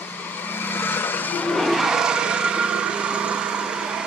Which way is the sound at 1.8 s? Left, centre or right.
Centre.